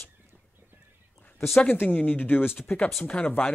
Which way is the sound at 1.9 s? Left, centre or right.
Left.